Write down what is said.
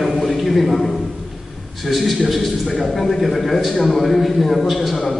Αεροπορική δύναμη. Σε σύσκεψη στις 15 και 16 Ιανουαρίου 1945.